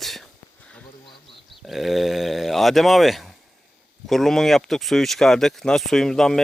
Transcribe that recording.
Adem abi, kurulumun yaptık, suyu çıkardık. Nasıl suyumuzdan?